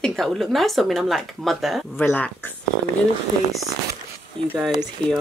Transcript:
Think that would look nice on me. And I'm like, mother, relax. I'm gonna place you guys here.